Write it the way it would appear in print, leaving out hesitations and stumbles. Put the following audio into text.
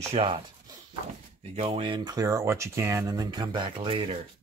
Shot. You go in, clear out what you can, and then come back later.